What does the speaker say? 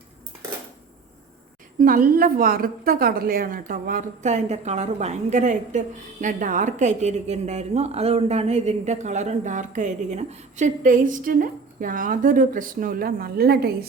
നല്ല വറുത്ത കടലയാണ് കേട്ടോ. വറുത്ത അതിന്റെ കളറ് ഭയങ്കരമായിട്ട് ഡാർക്കായിട്ടിരിക്കുന്നുണ്ടായിരുന്നു. അതുകൊണ്ടാണ് ഇതിന്റെ കളറും ഡാർക്കായിരിക്കുന്നത്. പക്ഷെ ടേസ്റ്റിന് യാതൊരു പ്രശ്നവുമില്ല, നല്ല ടേസ്റ്റ്.